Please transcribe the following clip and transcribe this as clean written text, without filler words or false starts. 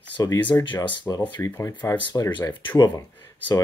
So these are just little 3.5 splitters. I have two of them. So